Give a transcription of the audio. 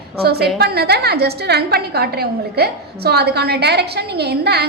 So set பண்ணதை நான் just run பண்ணி காட்டுறேன் உங்களுக்கு. ஸோ அதுக்கான டைரக்ஷன் நீங்கள் எந்த